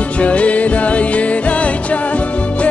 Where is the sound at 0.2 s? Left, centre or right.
Left.